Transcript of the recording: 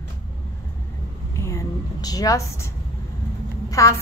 And just past